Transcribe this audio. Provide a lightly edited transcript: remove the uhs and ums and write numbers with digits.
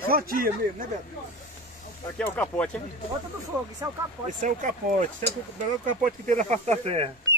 Só tia mesmo, né, Beto? Aqui é o capote, hein? Bota no fogo, isso é o capote. Esse é o capote, esse é o melhor capote que tem na face da terra.